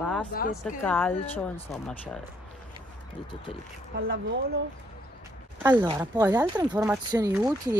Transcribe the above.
Basket, calcio, insomma, c'è di tutto e di più. Pallavolo. Allora, poi altre informazioni utili.